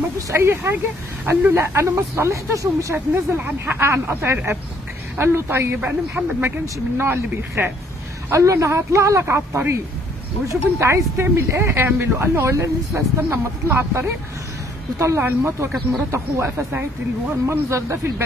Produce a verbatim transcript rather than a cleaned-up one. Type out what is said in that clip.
ما فيش اي حاجة. قال له لا أنا ما اصطلحتش ومش هتنازل عن حق عن قطع رقبتك. قال له طيب. أنا محمد ما كانش من النوع اللي بيخاف. قال له أنا هطلع لك على الطريق وشوف انت عايز تعمل إيه اعمله. قال له ولا لسه استنى اما تطلع على الطريق. وطلع المطوه، كانت مرات اخوه واقفة ساعة المنظر ده في البلد.